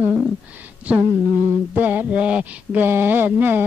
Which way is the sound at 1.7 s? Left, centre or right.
Right.